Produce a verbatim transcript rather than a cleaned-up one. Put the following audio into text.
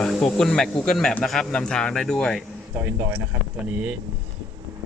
Google Map Google Map นะครับนำทางได้ด้วยต่อ Android นะครับ ตัวนี้